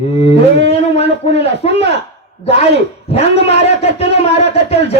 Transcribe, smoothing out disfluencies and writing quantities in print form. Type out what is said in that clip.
ಏನು ಮಣ್ಣು ಕೂಲಿಲ್ಲ, ಸುಮ್ಮ ಗಾಳಿ ಹೆಂಗ್ ಮಾರಾಕತ್ತಿದ ಮಾರಾಕತ್ತಿದ.